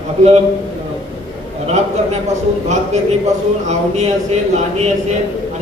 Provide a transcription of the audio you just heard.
आपलं राब करण्यापासून, भात पेरणीपासून, आवणी असेल, लाणी असेल.